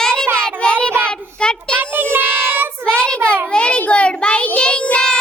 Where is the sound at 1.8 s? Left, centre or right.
Right.